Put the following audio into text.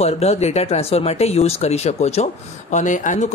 Further data transfer માટે use કરી શકો છો. અને આનું